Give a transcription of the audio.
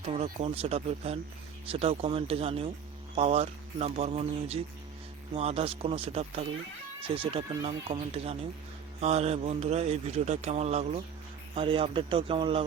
তোমরা কোন সেট আপের ফ্যান সেটাও কমেন্টে জানিও, পাওয়ার না বর্মন মিউজিক এবং আদার্স কোনো সেট থাকলে সেই সেট আপের নাম কমেন্টে জানিও। আর বন্ধুরা, এই ভিডিওটা কেমন লাগলো আর এই আপডেটটাও কেমন লাগলো?